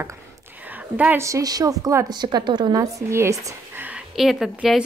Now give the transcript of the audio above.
Дальше еще вкладыши, которые у нас есть. Это для